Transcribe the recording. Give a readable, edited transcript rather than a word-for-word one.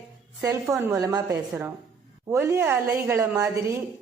Cellphone மூலமா பேசுறோம். ஒலி அலைகளை மாதிரி.